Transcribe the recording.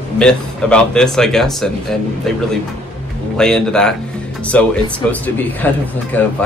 Myth about this, I guess, and they really lay into that. So it's supposed to be kind of like a